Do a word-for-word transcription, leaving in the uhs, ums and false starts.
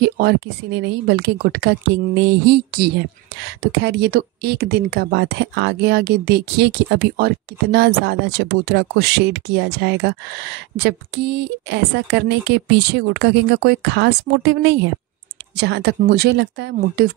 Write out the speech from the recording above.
और किसी ने नहीं बल्कि गुटखा किंग ने ही की है। तो खैर ये तो एक दिन का बात है, आगे आगे देखिए कि अभी और कितना ज़्यादा चबूतरा को शेड किया जाएगा, जबकि ऐसा करने के पीछे गुटखा किंग का कोई ख़ास मोटिव नहीं है। जहाँ तक मुझे लगता है मोटिव।